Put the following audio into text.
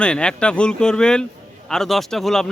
একটা ভুল করবেন, আরো 10টা ভুল।